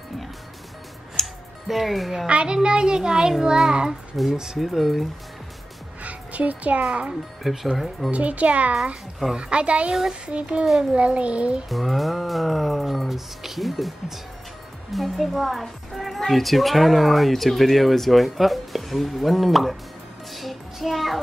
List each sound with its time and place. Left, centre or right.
1.2 s music: centre
2.2 s a child's voice: right; by 3.7 s centre
4.1 s speech: centre
6.0 s music: right
6.9 s a child's voice: right
7.7 s speech: centre
8.1 s a child's voice: right
9.4 s a child's voice: right
11.7 s a woman's voice: centre
20.3 s child singing: centre